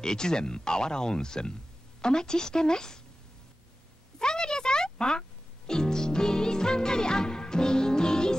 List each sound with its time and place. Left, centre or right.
0.0 s speech: centre
4.2 s a sound: centre
5.7 s music: centre